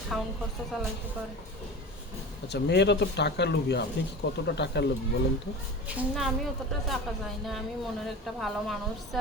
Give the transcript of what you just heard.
খাওন খরচা চালাইতে পারে। আচ্ছা, মেয়েরা তো টাকার লোভী, আপনি কি কতটা টাকার লোভী বলেন তো? না, আমি অতটা টাকা চাই না, আমি মনের একটা ভালো মানুষ।